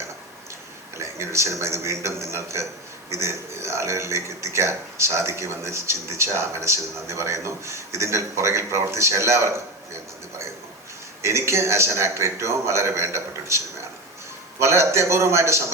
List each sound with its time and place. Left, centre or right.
0.9 s a man's voice: right
11.2 s a man's voice: right
14.6 s a man's voice: right